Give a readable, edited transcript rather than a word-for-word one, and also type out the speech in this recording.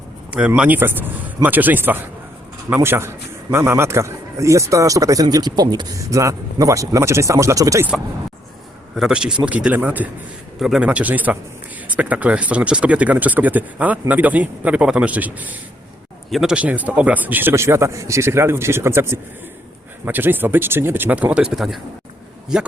Manifest macierzyństwa. Mamusia, mama, matka. Jest ta sztuka, to jest ten wielki pomnik dla, no właśnie, dla macierzyństwa, a może dla człowieczeństwa. Radości i smutki, dylematy, problemy macierzyństwa. Spektakle stworzone przez kobiety, grane przez kobiety, a na widowni prawie połowa to mężczyźni. Jednocześnie jest to obraz dzisiejszego świata, dzisiejszych realiów, dzisiejszych koncepcji. Macierzyństwo, być czy nie być matką? Oto jest pytanie. Jak